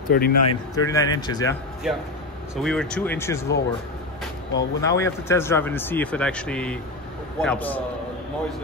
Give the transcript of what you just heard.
39 inches, yeah? Yeah. So we were 2 inches lower. Well, now we have to test drive it and see if it actually helps. The noise.